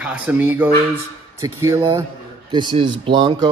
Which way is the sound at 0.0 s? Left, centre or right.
Centre.